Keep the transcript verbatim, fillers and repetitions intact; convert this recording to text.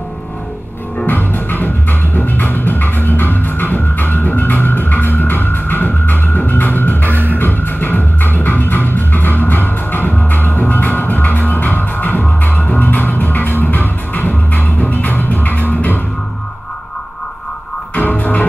(no speech)